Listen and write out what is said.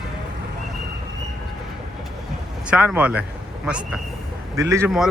छान मॉल आहे, मस्त. दिल्लीचे मॉल.